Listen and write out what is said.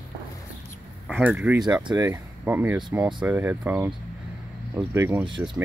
It's 100 degrees out today. Bought me a small set of headphones. Those big ones just